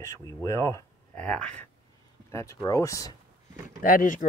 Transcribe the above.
Yes, we will. Ah, that's gross. That is gross.